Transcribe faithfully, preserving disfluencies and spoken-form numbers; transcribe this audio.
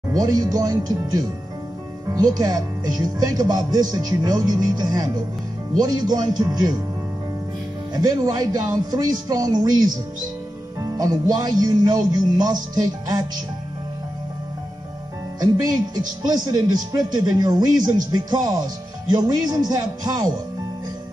What are you going to do? Look at, as you think about this that you know you need to handle, what are you going to do? And then write down three strong reasons on why you know you must take action. And be explicit and descriptive in your reasons, because your reasons have power.